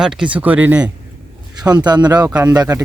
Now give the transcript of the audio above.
কিছু করিনি, সন্তানরাও কান্দাকাটি।